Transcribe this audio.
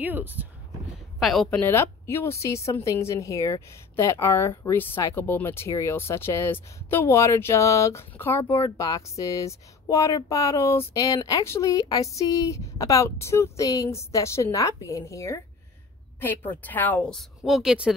Used. If I open it up, you will see some things in here that are recyclable materials, such as the water jug, cardboard boxes, water bottles, and actually I see about two things that should not be in here. Paper towels. We'll get to